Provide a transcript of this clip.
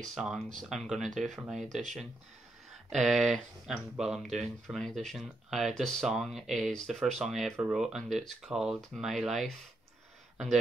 Songs I'm gonna do for my audition. And well, I'm doing for my audition. This song is the first song I ever wrote, and it's called My Life. And